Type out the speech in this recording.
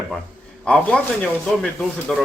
А обладнання у домі дуже дороге.